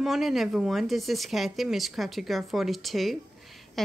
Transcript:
Morning, everyone. This is Kathy, Miss Crafty Girl 42, and